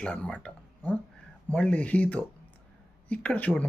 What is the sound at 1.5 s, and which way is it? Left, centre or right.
Speech, left.